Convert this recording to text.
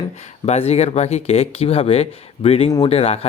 Budgerigar পাখিকে কিভাবে breeding মোডে রাখা।